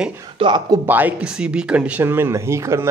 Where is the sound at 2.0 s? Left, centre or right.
Right.